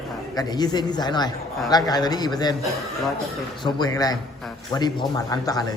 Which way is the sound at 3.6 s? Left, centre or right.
Centre.